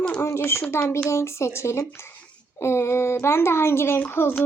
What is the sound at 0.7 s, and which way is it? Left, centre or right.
Speech, left.